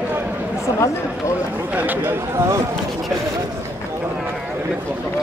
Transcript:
بص يا معلم.